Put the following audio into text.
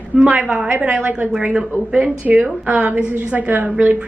My vibe, and I like wearing them open too. This is just like a really